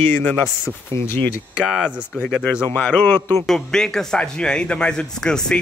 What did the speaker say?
No nosso fundinho de casa, escorregadorzão maroto. Tô bem cansadinho ainda, mas eu descansei